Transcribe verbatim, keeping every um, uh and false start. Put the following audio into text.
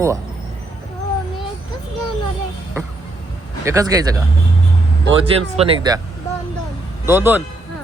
हो, मी एकच घेणार आहे. एकच घ्यायचं का? हो, जेम्स पण एक द्या. दोन दोन. दोन दोन.